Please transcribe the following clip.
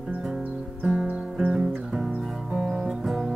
(no speech)